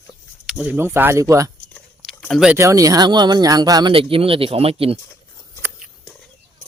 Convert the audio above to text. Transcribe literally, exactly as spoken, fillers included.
เอาถิ่มลงสาดีกว่า อันไว้แถวนี้หางัวมันยางพามันได้กินมันก็สิของมากิน